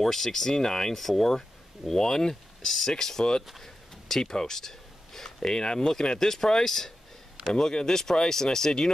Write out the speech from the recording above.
$469 for 1 6-foot T-post. And I'm looking at this price, I'm looking at this price, and I said, you know